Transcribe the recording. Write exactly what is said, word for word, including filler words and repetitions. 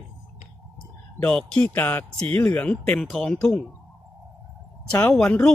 ดอกขี้กากสีเหลืองเต็มท้องทุ่ง เช้าวันรุ่ง